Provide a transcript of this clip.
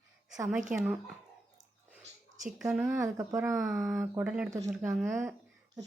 சமைக்கணும். சிக்கனு அதுக்கப்புறம் குடல் எடுத்து வச்சுருக்காங்க.